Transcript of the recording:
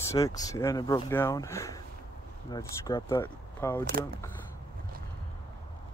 6, and it broke down. And I just scrapped that pile of junk.